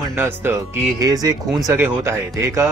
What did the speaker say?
म्हणणं असतं की हे जे खून सगळे होत आहेत हे एका